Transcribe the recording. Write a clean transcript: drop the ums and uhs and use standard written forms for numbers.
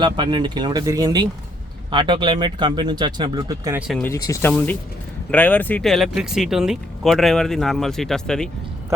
12 kilometre తిరిగింది. Auto climate, company నుంచి వచ్చిన Bluetooth connection, music system ఉంది. Driver seat electric seat ఉంది. కో డ్రైవర్ది నార్మల్ సీట్ వస్తుంది.